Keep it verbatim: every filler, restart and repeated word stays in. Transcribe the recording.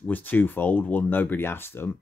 was twofold. One, nobody asked them.